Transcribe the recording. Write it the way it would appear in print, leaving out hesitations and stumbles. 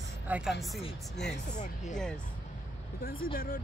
I can see it. Yes. This road here. Yes. You can see the road.